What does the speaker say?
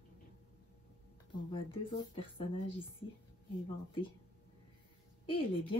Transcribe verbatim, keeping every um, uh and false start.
On voit deux autres personnages ici inventés. Et elle est bien.